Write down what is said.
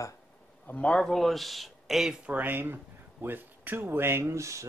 A marvelous A-frame with two wings.